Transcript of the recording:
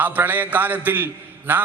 ആ പ്രളയകാലത്തിൽ നാം